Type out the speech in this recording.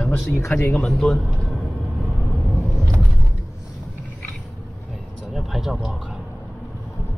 两个是一看见一个门墩。哎，在这拍照多好看。